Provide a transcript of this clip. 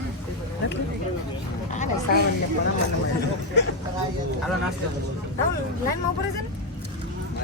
આને સાવનને પણ આમાં. હાલો નાસ્તો. લાઈનમાં ઉપર છે ને.